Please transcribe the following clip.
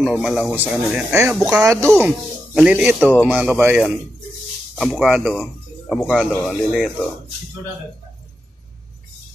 Normal lang ho sa kanila. Ay, avocado. Maliliit oh, mga kabayan. Avocado. Avocado, maliliit oh.